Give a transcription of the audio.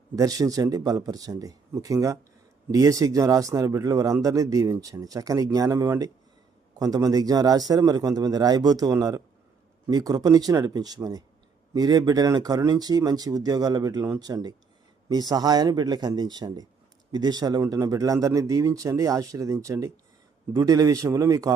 దర్శించండి, బలపరచండి. ముఖ్యంగా డిఎస్సి ఎగ్జామ్ రాస్తున్నారు బిడ్డలు, వారందరినీ దీవించండి. చక్కని జ్ఞానం ఇవ్వండి. కొంతమంది ఎగ్జామ్ రాశారు, మరి కొంతమంది రాయబోతూ ఉన్నారు. మీ కృపనిచ్చి నడిపించమని, మీరే బిడ్డలను కరుణించి మంచి ఉద్యోగాల్లో బిడ్డలను ఉంచండి. మీ సహాయాన్ని బిడ్డలకు అందించండి. విదేశాల్లో ఉంటున్న బిడ్డలందరినీ దీవించండి, ఆశీర్వదించండి. డ్యూటీల విషయంలో మీ.